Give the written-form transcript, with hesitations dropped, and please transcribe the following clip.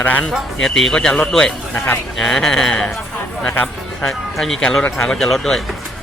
ร้านเฮียตีก็จะลดด้วยนะครับ นะครับถ้ามีการลดราคาก็จะลดด้วย